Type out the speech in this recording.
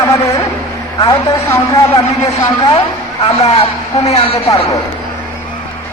আমাদের আহতের সংখ্যা বা মৃতের সংখ্যা আমরা কমিয়ে আনতে পারবো।